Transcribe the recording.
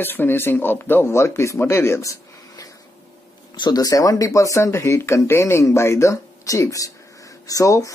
Finishing of the workpiece materials. So the 70% heat containing by the chips. So